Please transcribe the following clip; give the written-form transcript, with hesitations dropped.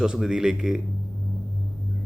നിധിയിലേക്ക്.